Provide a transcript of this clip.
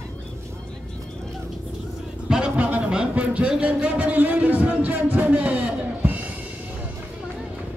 Palakpakan naman for Jake and Company, ladies and gentlemen.